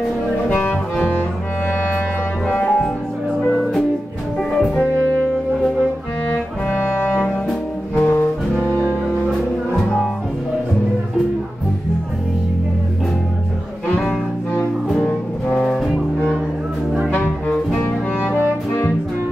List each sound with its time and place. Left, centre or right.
0.5 s music: left
2.6 s music: centre
4.4 s music: centre
6.7 s music: left
15.0 s music: centre
17.1 s brass instrument: left